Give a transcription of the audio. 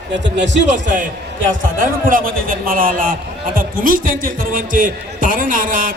त्याचं नशीब असं आहे की आज साधारण कुळामध्ये जन्माला आला. आता तुम्हीच त्यांचे सर्वांचे तारणहार आहात.